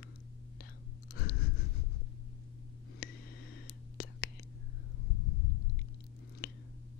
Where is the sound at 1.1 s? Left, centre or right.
Left.